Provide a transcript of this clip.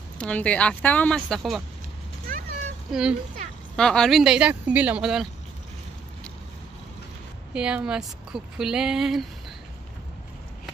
هم دیگه آفتاب هم هست، خوبه. آروین دیده بیل مادانه. یه هم از کوکولن.